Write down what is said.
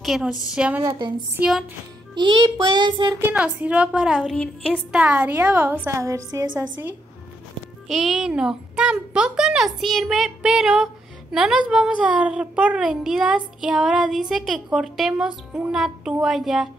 Que nos llame la atención. Y puede ser que nos sirva para abrir esta área. Vamos a ver si es así. Y no, tampoco nos sirve, pero no nos vamos a dar por rendidas. Y ahora dice que cortemos una toalla.